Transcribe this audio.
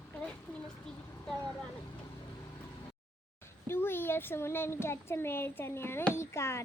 ഇങ്ങനെ steel ടയറാണ്. 2 years മുന്നേ എനിക്ക് അച്ഛൻ മേടിച്ചു തന്നെയാണ് ഈ കാർ.